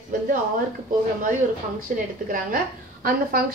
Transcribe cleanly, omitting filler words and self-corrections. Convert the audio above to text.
வந்து ஆருக்கு போகிற மாதிரி ஒரு ஃபங்க்ஷன் எடுத்துக்கிறாங்க. அந்த ஃபங்க்ஷன்.